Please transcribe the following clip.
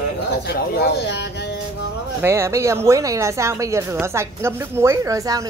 Cột cái đổ vô. Vậy bây giờ muối này là sao? Bây giờ rửa sạch ngâm nước muối rồi sao nữa?